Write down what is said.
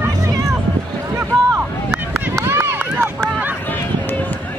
Your ball.